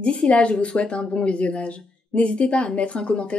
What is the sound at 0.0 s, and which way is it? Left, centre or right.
Speech, left.